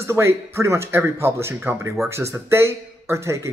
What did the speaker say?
Is the way pretty much every publishing company works, is that they are taking